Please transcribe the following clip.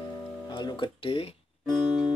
Lalu ke D.